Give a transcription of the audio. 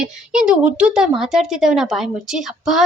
ಎಂದು ಉದ್ದುದ್ದ ಮಾತಾಡ್ತಿದ್ದವನ ಬಾಯಿ ಮುಚ್ಚಿ, ಅಪ್ಪಾ.